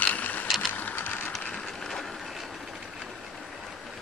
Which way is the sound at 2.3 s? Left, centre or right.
Centre.